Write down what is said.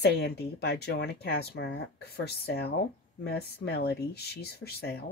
Sandy by Joanna Kaczmarek for sale. Miss Melody, she's for sale.